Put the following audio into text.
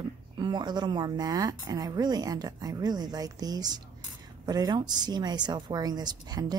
more, a little more matte, and I really like these, but I don't see myself wearing this pendant.